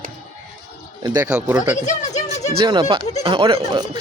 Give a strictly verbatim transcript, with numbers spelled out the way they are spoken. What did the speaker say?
দেখাও কুড়োটাকে। যেও না, পা- ওরে।